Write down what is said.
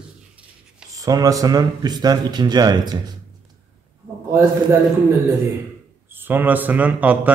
Sonrasının üstten ikinci ayeti. قالت فذلكن الذي. Sonrasının alttan.